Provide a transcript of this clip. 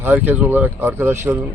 Herkes olarak arkadaşların.